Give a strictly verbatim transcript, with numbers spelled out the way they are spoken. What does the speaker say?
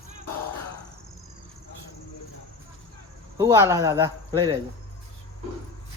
શું હાલ દાદા, લઈ લેજો.